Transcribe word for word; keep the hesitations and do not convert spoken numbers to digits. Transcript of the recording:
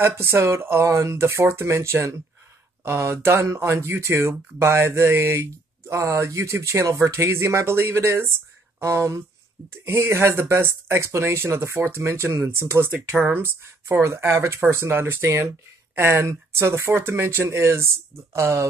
Episode on the fourth dimension, uh, done on YouTube by the uh, YouTube channel Veritasium, I believe it is. Um, he has the best explanation of the fourth dimension in simplistic terms for the average person to understand. And so the fourth dimension is uh,